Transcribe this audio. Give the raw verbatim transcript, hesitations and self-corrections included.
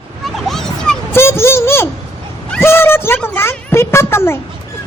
제 뒤에 있는 세월호 기억공간 불법 건물.